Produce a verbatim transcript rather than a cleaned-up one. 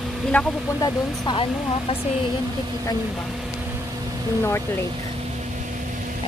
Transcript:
Hindi na ako pupunta doon sa ano ha, kasi yan, makikita niyo ba? Yung North Lake.